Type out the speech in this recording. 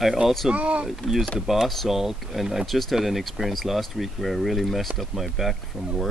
I also use the bath salt, and I just had an experience last week where I really messed up my back from work.